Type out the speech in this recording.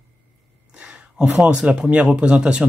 En France, la première représentation